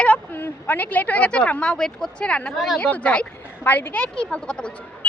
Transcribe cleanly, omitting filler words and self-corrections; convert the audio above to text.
যাই হোক, অনেক লেট হয়ে গেছে, ঠাম্মা ওয়েট করছে রান্না করে নিয়ে, তো যাই বাড়ি দিকে। কি ফালতু কথা বলছো।